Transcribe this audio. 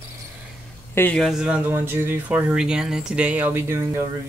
Hey you guys, it's 1234 here again, and today I'll be doing a review.